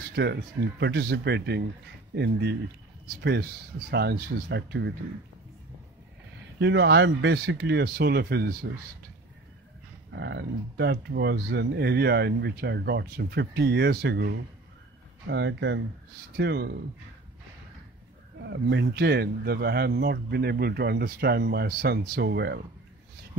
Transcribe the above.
In participating in the space sciences activity. You know, I'm basically a solar physicist, and that was an area in which I got some 50 years ago. I can still maintain that I have not been able to understand my sun so well.